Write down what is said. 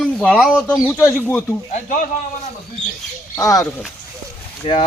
ભણાવો તો હું ચોથી ગોતું. જો સોના બધું છે. સારું.